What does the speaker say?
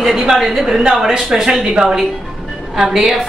இந்த தீபாவளி வந்து பிருந்தாவோட ஸ்பெஷல் தீபாவளி. அப்படியே.